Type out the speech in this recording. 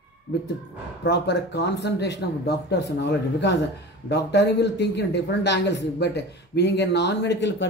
With proper concentration of doctor's knowledge, because doctor will think in different angles, but being a non-medical person.